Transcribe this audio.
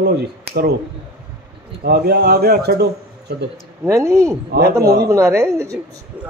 چلو جی، کرو۔ آ گیا، آ گیا، چھڈو، چھڈو۔ نہیں، نہیں، میں تاں مووی بنا رہیا ایہدے چ۔